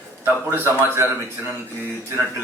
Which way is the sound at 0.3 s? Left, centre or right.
Right.